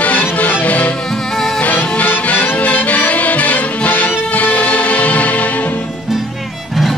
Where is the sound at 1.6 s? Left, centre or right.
Left.